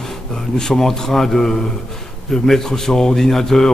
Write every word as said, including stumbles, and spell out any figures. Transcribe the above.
Nous sommes en train de, de mettre sur ordinateur.